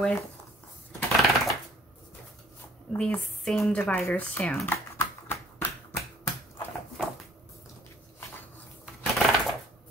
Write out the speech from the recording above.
With these same dividers too.